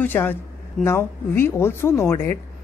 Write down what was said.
Charge. Now we also know that